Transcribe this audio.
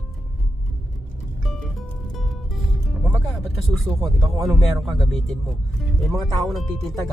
Kumbaga, ba't ka susuko, di ba? Kung anong meron ka, gamitin mo. May mga tao nagpipinta.